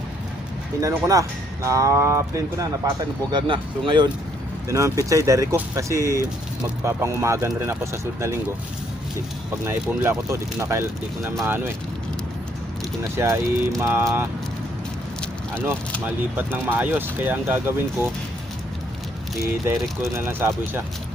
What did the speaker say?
Inano ko na, na-plain ko na, napatag, nabugag na. So ngayon, ito naman pitsay, direct ko kasi magpapangumagan rin ako sa sunod na linggo. Pag naipon ko to, di ko na maano eh. Di ko na siya malipat ng maayos. Kaya ang gagawin ko, i-direct ko na lang saboy siya.